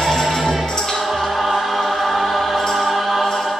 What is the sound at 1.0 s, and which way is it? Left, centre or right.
Choir, centre.